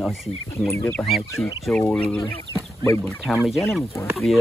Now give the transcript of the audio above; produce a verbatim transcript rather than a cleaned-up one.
ឲ្យស៊ីទម្ងន់វាប្រហែលជាចូលបី បួនខាំអីចឹងណាបងប្អូនវា។